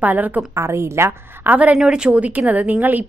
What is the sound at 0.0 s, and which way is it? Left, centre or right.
Speech, right.